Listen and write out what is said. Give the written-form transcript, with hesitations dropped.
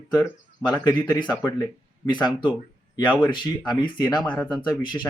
उत्तर मला कधीतरी सापडले. मी सांगतो, यावर्षी आम्ही सेना महाराजांचा विशेष.